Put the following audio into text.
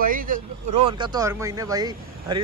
भाई रोहन का तो हर महीने भाई।